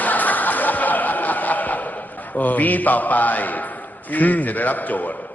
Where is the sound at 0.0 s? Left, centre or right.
Left.